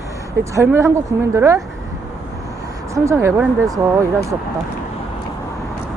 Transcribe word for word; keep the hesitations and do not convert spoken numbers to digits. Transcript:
젊은 한국 국민들은 삼성 에버랜드에서 일할 수 없다.